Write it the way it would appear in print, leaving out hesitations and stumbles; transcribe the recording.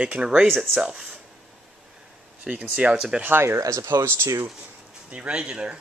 It can raise itself. So you can see how it's a bit higher as opposed to the regular.